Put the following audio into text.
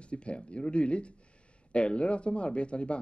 Stipendier och dylikt. Eller att de arbetar i bank.